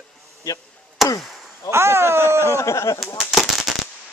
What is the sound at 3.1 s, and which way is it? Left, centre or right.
Firecracker, centre.